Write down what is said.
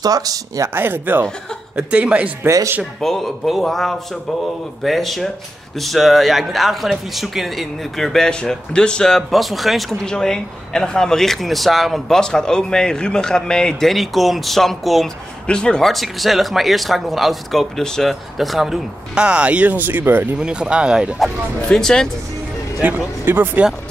Straks? Ja, eigenlijk wel. Het thema is beige, boha of zo, beige. Dus ja, ik moet eigenlijk gewoon even iets zoeken in de kleur beige. Dus Bas van Geuns komt hier zo heen. En dan gaan we richting de Zara, want Bas gaat ook mee, Ruben gaat mee, Danny komt, Sam komt. Dus het wordt hartstikke gezellig, maar eerst ga ik nog een outfit kopen, dus dat gaan we doen. Ah, hier is onze Uber, die we nu gaan aanrijden. Vincent? Ja, Uber, ja?